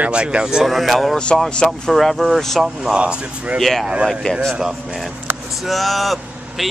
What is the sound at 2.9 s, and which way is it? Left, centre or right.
Speech, right.